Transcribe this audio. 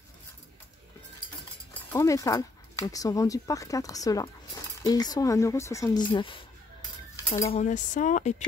En métal. Donc ils sont vendus par 4 ceux-là. Et ils sont à 1,79 €. Alors on a ça. Et puis